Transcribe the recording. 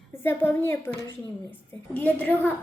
Заповнює порожнє місце. Для друга.